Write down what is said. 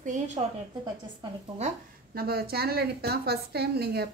Screenshot எடுத்து purchase பண்ணிக்கோங்க. நம்ம சேனலை இப்போ தான் ஃபஸ்ட் டைம் நீங்கள்.